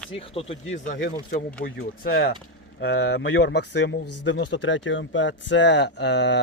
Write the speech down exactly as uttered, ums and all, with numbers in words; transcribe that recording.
Всіх, хто тоді загинув в цьому бою. Це е, майор Максимов з дев'яносто третьої М П, це е,